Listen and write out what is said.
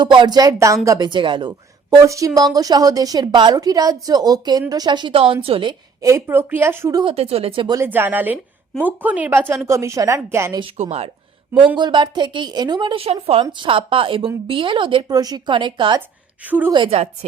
পর্যায়ের দাঙ্গা বেঁচে গেল। পশ্চিমবঙ্গ সহ দেশের 12টি রাজ্য ও কেন্দ্রশাসিত অঞ্চলে এই প্রক্রিয়া শুরু হতে চলেছে বলে জানালেন মুখ্য নির্বাচন কমিশনার জ্ঞানেশ কুমার। মঙ্গলবার থেকেই এনুমারেশন ফর্ম ছাপা এবং বিএলওদের প্রশিক্ষণের কাজ শুরু হয়ে যাচ্ছে।